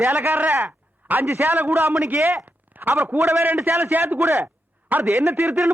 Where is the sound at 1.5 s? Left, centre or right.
Right.